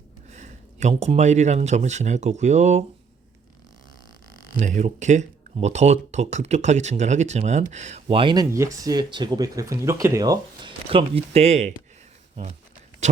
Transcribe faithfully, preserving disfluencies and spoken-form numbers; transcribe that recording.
영 콤마 일이라는 점을 지날 거고요. 네, 이렇게 뭐 더 더 급격하게 증가를 하겠지만 y는 이엑스 제곱의 그래프는 이렇게 돼요. 그럼 이때 어,